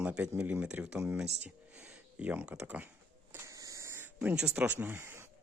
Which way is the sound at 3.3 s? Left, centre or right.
Right.